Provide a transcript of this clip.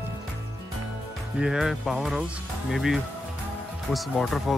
ये है power house, may be उस वाटरफॉल।